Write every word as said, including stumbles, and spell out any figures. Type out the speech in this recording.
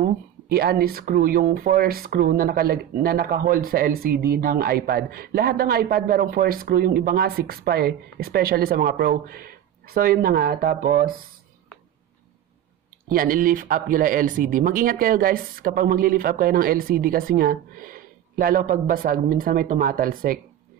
I-unscrew yung four screw na, nakalag, na naka-hold sa L C D ng iPad. Lahat ng iPad merong four screw, yung iba nga six pa eh, especially sa mga Pro. So yun na nga, tapos yan, i-lift up yung L C D. Mag-ingat kayo guys kapag magli-lift up kayo ng L C D kasi nga, lalo pag basag, minsan may tumatalsik.